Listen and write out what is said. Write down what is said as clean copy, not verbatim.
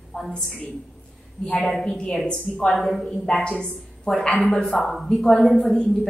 On the screen. We had our PTMs, we called them in batches for Animal Farm, we called them for the Independence.